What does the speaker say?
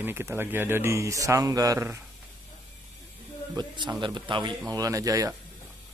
Ini kita lagi ada di Sanggar Betawi Maulana Jaya.